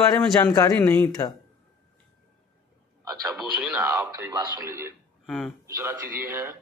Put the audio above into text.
बारे में जानकारी नहीं था। अच्छा वो सुनिए ना, आप थोड़ी बात सुन लीजिए। हाँ। दूसरा चीज ये है।